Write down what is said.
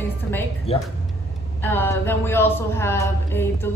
Things to make. Yep. Then we also have a